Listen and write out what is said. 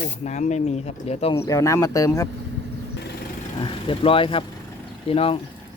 น้ำไม่มีครับ เดี๋ยวต้องเอาน้ำมาเติมครับ เรียบร้อยครับ พี่น้อง